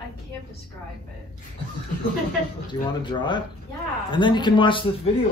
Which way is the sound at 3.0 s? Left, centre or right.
Centre.